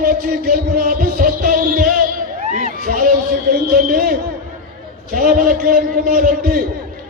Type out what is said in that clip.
వచ్చి గెలుపును ఆపి సత్తా ఉంటే ఈ ఛాలెంజ్ స్వీకరించండి. చామల కిరణ్ కుమార్ రెడ్డి.